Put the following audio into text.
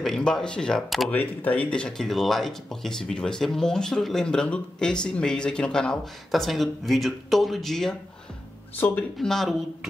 Bem embaixo, já aproveita que tá aí, deixa aquele like, porque esse vídeo vai ser monstro. Lembrando, esse mês aqui no canal tá saindo vídeo todo dia sobre Naruto.